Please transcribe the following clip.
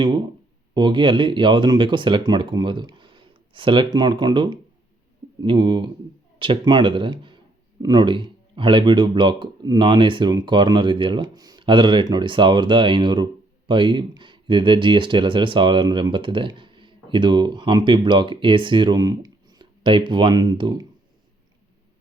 ನೀವು ಹೋಗಿ ಅಲ್ಲಿ ಯಾವುದನ್ನು ಬೇಕೋ ಸೆಲೆಕ್ಟ್ ಮಾಡ್ಕೊಬೋದು. ಸೆಲೆಕ್ಟ್ ಮಾಡಿಕೊಂಡು ನೀವು ಚೆಕ್ ಮಾಡಿದ್ರೆ ನೋಡಿ, Halebidu block non AC room corner ಇದೆಯಲ್ಲ, ಅದರ ರೇಟ್ ನೋಡಿ, ₹1500 ಇದೆ. GST ಎಲ್ಲ ಸೇರಿ 1680 ಇದೆ. ಇದು Hampi block AC room type 1ದು.